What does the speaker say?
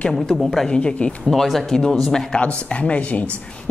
Que é muito bom pra gente aqui, nós aqui dos mercados emergentes.